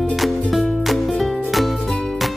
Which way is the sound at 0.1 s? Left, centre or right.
Centre.